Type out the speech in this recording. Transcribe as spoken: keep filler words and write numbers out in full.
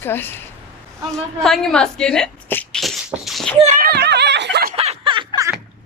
Hangi maskenin?